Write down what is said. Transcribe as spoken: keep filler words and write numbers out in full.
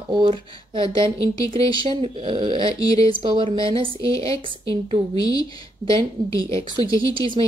और then integration e raise power minus a x into v then d x। तो यही चीज़ मैं।